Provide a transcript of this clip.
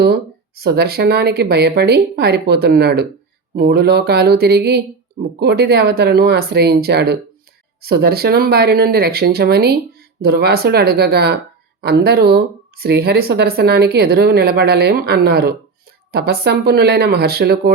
సుదర్శనానికి భయపడి పారిపోతున్నాడు. మూడు లోకాలు తిరిగి ముక్కోటి దేవతలను ఆశ్రయించాడు. సుదర్శనం బారి నుండి రక్షించమని దుర్వాసుడు అడుగగా అందరూ శ్రీహరి సుదర్శనానికి ఎదురు నిలబడలేం అన్నారు. తపస్సంపన్నులైన మహర్షులు కూడా.